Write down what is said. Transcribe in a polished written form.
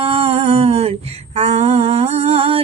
আর।